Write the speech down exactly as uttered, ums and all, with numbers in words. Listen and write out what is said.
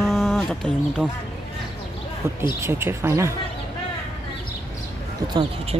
Ta tôi dùng đâu. Một tỷ khiêu chế phải nè. Tôi cho khiêu chế.